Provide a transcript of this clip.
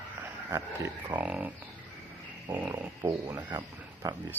อัฐิของ องค์หลวงปู่นะครับ พระวิ